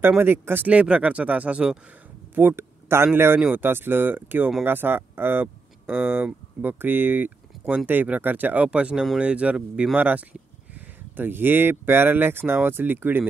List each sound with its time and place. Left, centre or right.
0.2 s speech: right
0.7 s speech: right
2.3 s speech: right
8.7 s speech: centre; by 13.3 s right